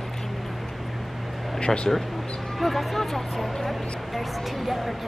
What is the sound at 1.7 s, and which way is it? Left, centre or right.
Speech, centre.